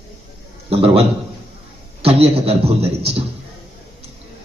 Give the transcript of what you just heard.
Number 1, కన్యక గర్భం ధరించడం.